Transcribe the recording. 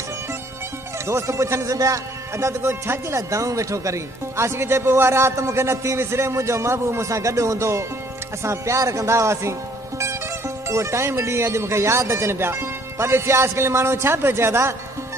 دوست پڇنس پيا، ادا تون ڇا جي لاءِ دانهون ويٺو ڪرين؟ عاشق چئي پيو، اها رات مون کي نٿي وسري، منهنجو محبوب مون سان گڏ هوندو هو، اسان پيار ڪندا هئاسين، اهو ٽائيم ڏينهن اڄ مون کي ياد اچن پيا. پر ڏسي عاشق ماڻهو ڇا پيو چئي ادا؟